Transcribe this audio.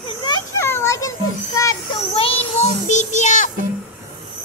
And make sure to like and subscribe so Wayne won't beat me up.